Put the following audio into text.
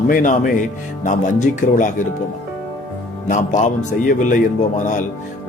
நம்மை நாமே நாம் வஞ்சிக்கிறவர்களாக இருப்போமா? நாம் பாவம் செய்யவில்லை என்போமானால்.